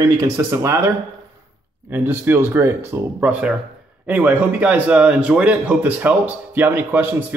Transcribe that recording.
Creamy, consistent lather, and just feels great. It's a little brush there. Anyway, hope you guys enjoyed it. Hope this helps. If you have any questions, feel